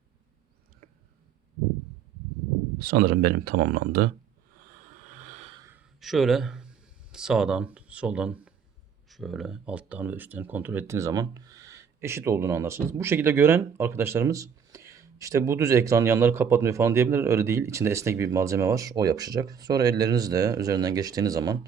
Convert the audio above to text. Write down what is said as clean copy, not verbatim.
Sanırım benim tamamlandı. Şöyle sağdan, soldan, şöyle alttan ve üstten kontrol ettiğiniz zaman eşit olduğunu anlarsınız. Bu şekilde gören arkadaşlarımız işte bu düz ekran yanları kapatmıyor falan diyebilir. Öyle değil. İçinde esnek bir malzeme var. O yapışacak. Sonra ellerinizle üzerinden geçtiğiniz zaman.